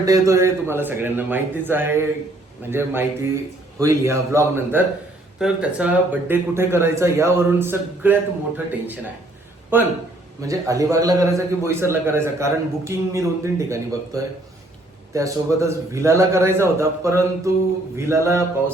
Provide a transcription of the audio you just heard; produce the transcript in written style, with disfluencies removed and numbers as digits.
येतोय, तुम्हाला सगळ्यांना माहितीच आहे, म्हणजे माहिती होईल या ब्लॉग नंतर. तर त्याचा बड्डे कुठे करायचा यावरून सगळ्यात मोठं टेन्शन आहे. पण म्हणजे अलिबागला करायचा की बोईसरला करायचा, कारण बुकिंग मी 2-3 ठिकाणी बघतोय. त्यासोबतच व्हिलाला करायचा होता, परंतु व्हिलाला पाऊस.